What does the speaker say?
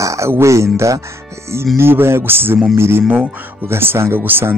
Wenda niba yagusize mu mirimo, ugasanga gusanze.